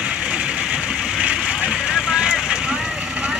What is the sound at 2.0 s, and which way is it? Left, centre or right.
Vehicle, centre.